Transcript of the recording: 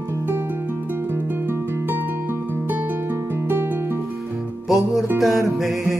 Portarme.